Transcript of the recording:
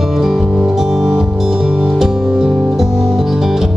(no speech)